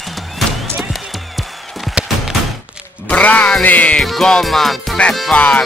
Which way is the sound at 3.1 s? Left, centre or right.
Left.